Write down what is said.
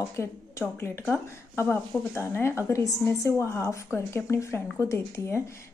Chocolate का। अब आपको बताना है अगर इसमें से वो हाफ करके अपनी फ्रेंड को देती है।